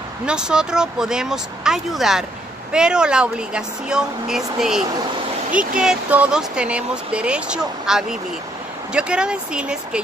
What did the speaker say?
Nosotros podemos ayudar, pero la obligación es de ellos y que todos tenemos derecho a vivir. Yo quiero decirles que